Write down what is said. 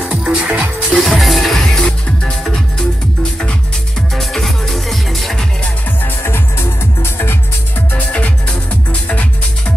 Solo teniendo esperanza.